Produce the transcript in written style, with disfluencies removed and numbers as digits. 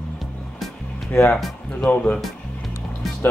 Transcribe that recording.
Yeah, there's all the stuff.